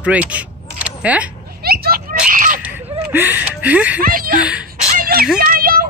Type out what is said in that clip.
Break. Eh? It will break.